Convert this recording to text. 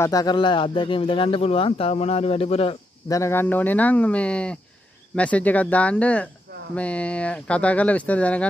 කතා කරලා අත්දැකීම් විඳ ගන්න පුළුවන්. තව මොනවා හරි වැඩිපුර දැනගන්න ඕනේ නම් මේ මැසේජ් එකක් දාන්න, මේ කතා කරලා විස්තර දැනගන්න.